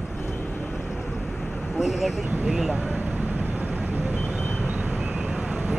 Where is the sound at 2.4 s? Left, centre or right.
Centre.